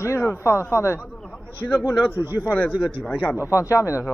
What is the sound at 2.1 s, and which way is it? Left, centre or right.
Speech, right.